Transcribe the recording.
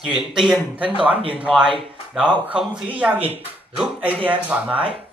Chuyển tiền, thanh toán điện thoại đó, không phí giao dịch, rút ATM thoải mái.